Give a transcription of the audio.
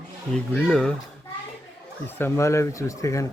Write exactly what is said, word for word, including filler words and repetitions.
ఈ గుళ్ళో ఈ స్తంభాలు అవి చూస్తే కనుక.